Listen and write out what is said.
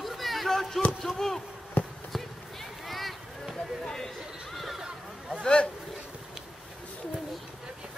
Güzel, çok çabuk. Hazır.